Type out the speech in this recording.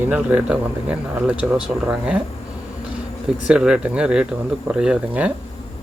Final ரேட்டாக வந்துங்க 4 லட்ச ரூபா சொல்கிறாங்க. ஃபிக்ஸட் ரேட்டுங்க, ரேட்டு வந்து குறையாதுங்க.